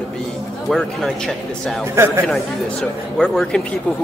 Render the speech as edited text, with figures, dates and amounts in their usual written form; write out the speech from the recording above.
To be, where can I check this out? Where can I do this? So where can people who